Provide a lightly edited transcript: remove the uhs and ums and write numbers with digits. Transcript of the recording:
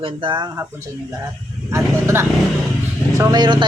Magandang hapon sa inyong lahat. At eto na. So mayroon tayo.